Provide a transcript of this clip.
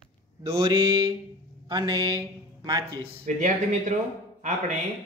દોરી અને માચીસ. વિદ્યાર્થી મિત્રો, આપણે